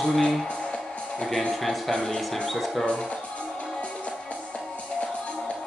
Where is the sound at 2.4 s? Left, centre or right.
Centre.